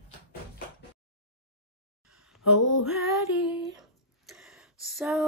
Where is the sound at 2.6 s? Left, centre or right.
Left.